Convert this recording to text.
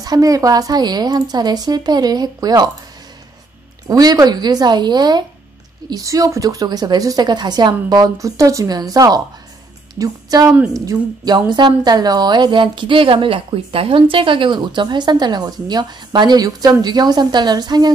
3일과 4일 한 차례 실패를 했고요. 5일과 6일 사이에 이 수요 부족 속에서 매수세가 다시 한번 붙어주면서 6.603달러에 대한 기대감을 낳고 있다. 현재 가격은 5.83달러거든요. 만일 6.603달러를 상향